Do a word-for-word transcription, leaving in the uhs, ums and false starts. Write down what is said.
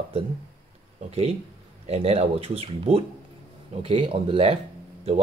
Button, okay, and then I will choose reboot, okay, on the left. The